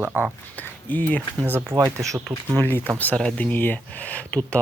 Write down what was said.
А. І не забувайте, що тут нулі там всередині є. Тут.